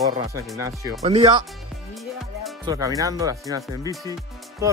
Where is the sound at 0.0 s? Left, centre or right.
Centre.